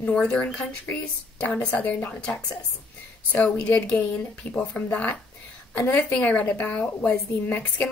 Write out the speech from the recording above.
Northern countries down to southern, down to Texas. So we did gain people from that. Another thing I read about was the Mexican